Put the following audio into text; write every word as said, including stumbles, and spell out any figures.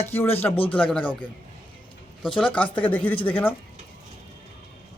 কী উড়ে সেটা বলতে লাগবে না কাউকে। তো চলো কাছ থেকে দেখিয়ে দিচ্ছি, দেখে নাও।